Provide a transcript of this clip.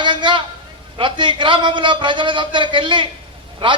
భాగంగా ప్రతి గ్రామంలో ప్రజల దగ్గరికి వెళ్ళి.